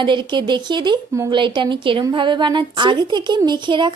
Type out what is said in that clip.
আপনাদেরকে দেখিয়ে দিই মোগলাইটা আমি কেরমভাবে বানাচ্ছি। আগে থেকে মেখে রাখা।